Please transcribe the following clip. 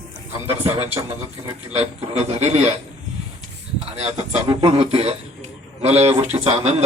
आमदार साहेबांच्या मदतीने ती लाईन पूर्ण झालेली आहे आणि आता चालू पण होते. मला या गोष्टीचा आनंद.